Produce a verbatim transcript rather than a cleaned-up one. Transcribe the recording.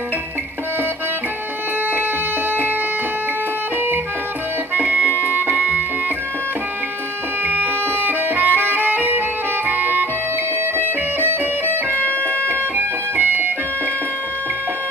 (no speech)